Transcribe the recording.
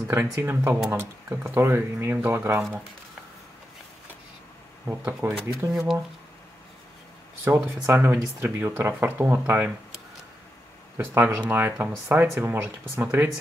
С гарантийным талоном, который имеет голограмму. Вот такой вид у него. Все от официального дистрибьютора Fortuna Time. То есть также на этом сайте вы можете посмотреть.